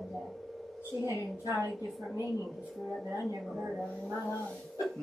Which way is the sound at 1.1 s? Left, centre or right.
Left.